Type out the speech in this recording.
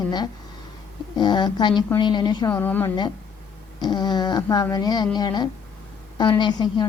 കഞ്ഞിക്കുഴിയിലൊരു ഷോറൂമുണ്ട്. അപ്പോൾ അവർ തന്നെയാണ് അവരുടെ.